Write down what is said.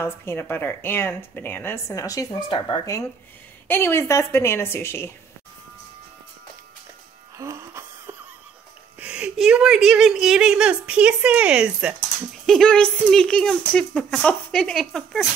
Peanut butter and bananas. So now she's going to start barking. Anyways, that's banana sushi. You weren't even eating those pieces. You were sneaking them to Ralph and Amber.